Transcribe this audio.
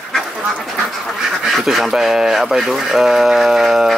Itu sampai apa itu?